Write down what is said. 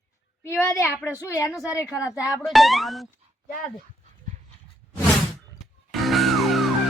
પીવા દે, આપણે શું એનું શરીર ખરાબ થાય, આપણું જ થવાનું. જા દે.